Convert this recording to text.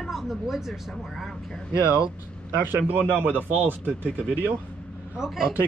Out in the woods or somewhere. I don't care. Yeah, actually, I'm going down by the falls to take a video. Okay. I'll take.